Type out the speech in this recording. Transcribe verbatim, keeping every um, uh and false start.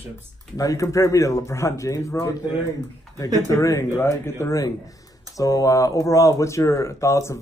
Now you compare me to LeBron James, bro. Get the ring. Yeah, get the ring, right? Get the ring. So uh, overall, what's your thoughts of